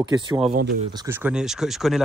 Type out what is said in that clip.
Aux questions avant de. Parce que je connais la.